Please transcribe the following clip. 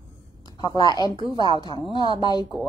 Hoặc là em cứ vào thẳng bay của.